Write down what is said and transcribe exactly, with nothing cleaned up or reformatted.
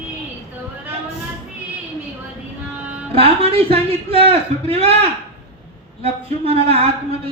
तव रावणासी मी वदिना. रामाने सांगितलं, सुग्रीवा, लक्ष्मणाला आतमध्ये.